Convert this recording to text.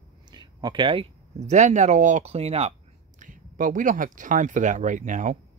Okay? Then that'll all clean up. But we don't have time for that right now.